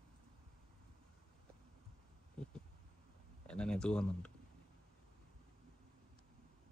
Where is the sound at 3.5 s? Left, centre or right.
Centre.